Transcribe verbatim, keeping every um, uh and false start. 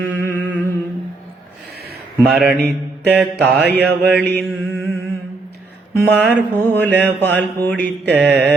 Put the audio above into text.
மரணித்த தாயவளின் மார்போல பால் குடித்த.